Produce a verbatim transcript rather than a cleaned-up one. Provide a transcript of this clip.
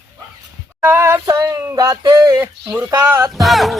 સંગાતે મૂર્ખા તારું.